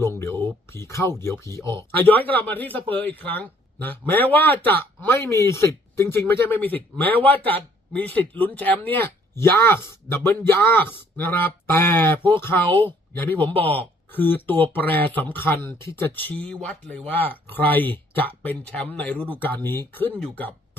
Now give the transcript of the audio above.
ลงเดี๋ยวผีเข้าเดี๋ยวผีออกอ่ะย้อนกลับมาที่สเปอร์อีกครั้งนะแม้ว่าจะไม่มีสิทธิ์จริง ๆ ไม่ใช่ไม่มีสิทธิ์ แม้ว่าจะมีสิทธิ์ลุ้นแชมป์เนี่ยยาก double ยากนะครับ แต่พวกเขาอย่างที่ผมบอกคือตัวแปรสำคัญที่จะชี้วัดเลยว่าใครจะเป็นแชมป์ในฤดูกาลนี้ขึ้นอยู่กับ